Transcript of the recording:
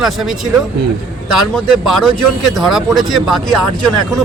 আসামি ছিল, তার মধ্যে 12 জনকে ধরা পড়েছে, বাকি 8 জন এখনো।